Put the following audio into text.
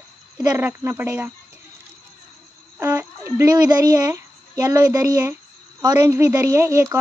इधर रखना पड़ेगा। ब्लू इधर ही है, येलो इधर ही है, ऑरेंज भी इधर ही है। एक।